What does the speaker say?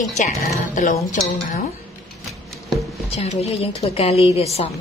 យើងចាក់ដំឡូងចូលមកចារួចហើយយើងធ្វើការលាយវាសព្វ។